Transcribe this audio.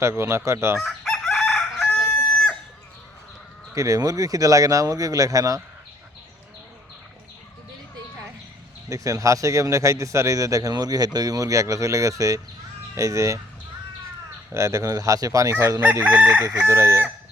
না কয়টা? কি রে, মুরগির খিদে লাগে না? মুরগিগুলো খায় না? দেখছেন হাঁসে কেমনে খাইতেছে। আর এই যে দেখেন মুরগি খাইতে, মুরগি একটা চলে গেছে। এই যে দেখেন হাঁসে পানি খাওয়ার জন্য ওইদিকে চলে যেতেছে দৌড়াইয়ে।